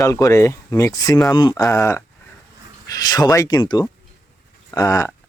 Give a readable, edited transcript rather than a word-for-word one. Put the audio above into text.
করে ম্যাক্সিমাম সবাই কিন্তু।